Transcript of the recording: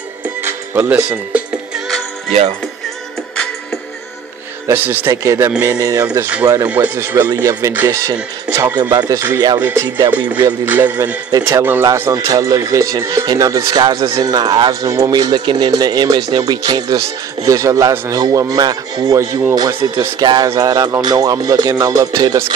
But listen, yo. Let's just take it a minute of this rut and what's this really a rendition. Talking about this reality that we really live in. They telling lies on television and our disguises in our eyes. And when we looking in the image, then we can't just visualizing who am I, who are you, and what's the disguise? I don't know. I'm looking all up to the sky.